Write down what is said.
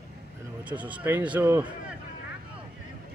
Bueno, mucho suspenso.